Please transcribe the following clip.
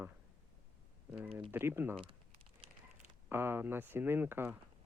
Дрібна. А насінинка.